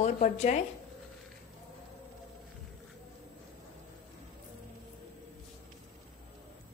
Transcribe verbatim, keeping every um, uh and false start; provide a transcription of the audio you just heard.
और बढ़ जाए।